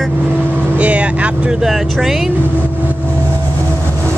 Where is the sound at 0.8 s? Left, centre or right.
Right.